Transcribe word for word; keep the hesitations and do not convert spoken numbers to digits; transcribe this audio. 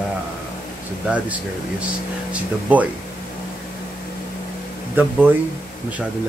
Sa Daddy's Girl is si The Boy. The Boy, masyadong